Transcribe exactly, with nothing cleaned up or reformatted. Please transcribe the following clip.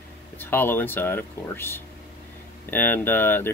It's hollow inside, of course. And uh, there's